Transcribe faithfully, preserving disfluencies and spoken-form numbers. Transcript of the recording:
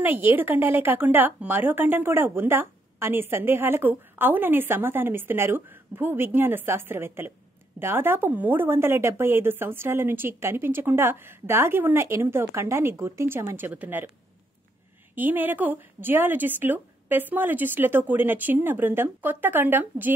ఏడు ఖండాలే కాకుండా మరో ఖండం కూడా ఉందా అనే సందేహాలకు అవుననే సమాధానమిస్తున్నారు భూ విజ్ఞాన శాస్త్రవేత్తలు. దాదాపు మూడు వందల డెబ్బై ఐదు సంవత్సరాల నుంచి కనిపించకుండా దాగి ఉన్న ఎనిమిదో ఖండాన్ని గుర్తించామని చెబుతున్నారు. ఈ మేరకు జియాలజిస్టులు, పెస్మాలజిస్టులతో కూడిన చిన్న బృందం కొత్త ఖండం.